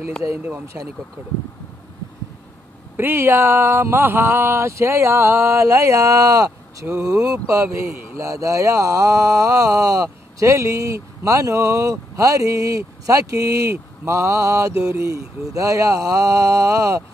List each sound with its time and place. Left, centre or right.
0.4 s speech: right
3.0 s speech: right